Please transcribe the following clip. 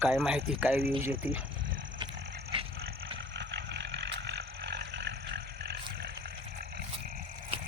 काय माहिती काय व्ह्यूज येतील.